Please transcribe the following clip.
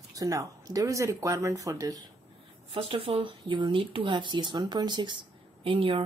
So now there is a requirement for this. First of all, you will need to have CS1.6 in your